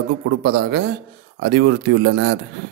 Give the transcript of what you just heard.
கொடுப்பதாக அறிவுறுத்தியுள்ளனர்.